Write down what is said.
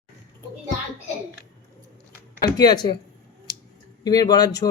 আর কি আছে? ডিমের বড়ার ঝোল।